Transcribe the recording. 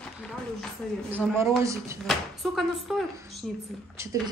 Дали уже советы. Заморозить. Да. Сколько оно стоит, шницель? 4.